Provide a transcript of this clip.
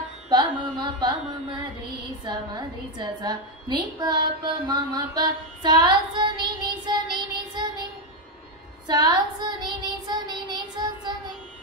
ప మ మ ప మ మ రి స మ రి స స ని ప ప మ మ ప సా స ని ని స ని ని స ని సా స ని ని స ని ని స స ని.